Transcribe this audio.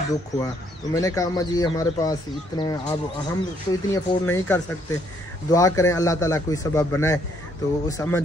दुख हुआ। तो मैंने कहा अम्मा जी हमारे पास इतना, अब हम तो इतनी अफोर्ड नहीं कर सकते, दुआ करें अल्लाह ताला कोई सबब बनाए। तो उस अम्मा।